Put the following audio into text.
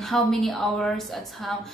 How many hours at how.